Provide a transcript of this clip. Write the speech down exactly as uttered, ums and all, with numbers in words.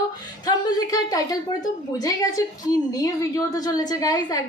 Thumbnail দেখে title পড়ে তো বুঝেই গেছো কি নিয়ে ভিডিও হতে চলেছে গাইস।